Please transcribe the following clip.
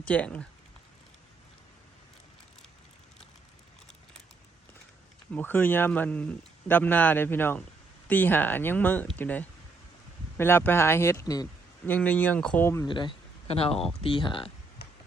แจ้งละ บ่คือยามมันดำนาเด้พี่น้อง ตี 5 ยังมืดอยู่เด้ เวลาไปหาเห็ดนี่ยังได้เยื้องโคมอยู่เด้ คันเฮาออกตี 5